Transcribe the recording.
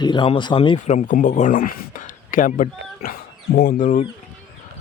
Ramasamy from Kumbakonam, camp at Mukandanur.